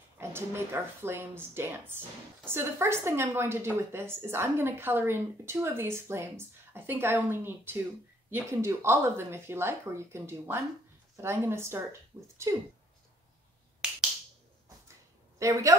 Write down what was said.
and to make our flames dance. So the first thing I'm going to do with this is I'm going to color in two of these flames. I think I only need two. You can do all of them if you like, or you can do one, but I'm going to start with two. There we go.